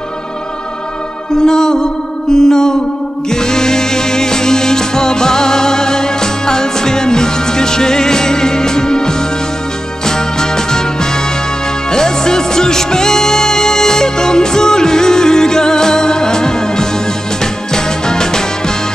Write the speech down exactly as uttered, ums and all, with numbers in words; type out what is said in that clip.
No, no, geh nicht vorbei, als wär nichts geschehen. Es ist zu spät, um zu lügen.